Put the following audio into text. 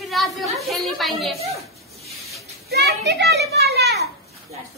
आज हम खेल नहीं पाएंगे। प्लास्टिक वाले बॉल है।